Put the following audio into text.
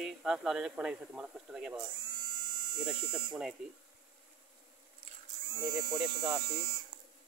फास लावलेल्या कोणा दिसत तुम्हाला स्पष्ट बघा बघा, ही रशीचं कोण आहे ती. आणि ते कोडेसुद्धा अशी.